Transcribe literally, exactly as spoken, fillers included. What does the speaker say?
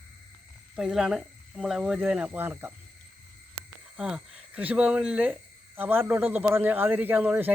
അപ്പോൾ ഇതിലാണ് നമ്മളെ ഉപജീവന മാർഗം. ആ കൃഷിഭവനിൽ അവാർഡുണ്ടെന്ന് പറഞ്ഞ് ആദരിക്കാമെന്ന് പറഞ്ഞ്.